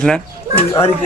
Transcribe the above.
Ari.